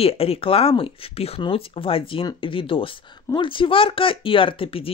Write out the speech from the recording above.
Рекламы впихнуть в один видос. Мультиварка и ортопедический.